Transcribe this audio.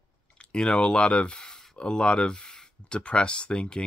You know, a lot of depressed thinking.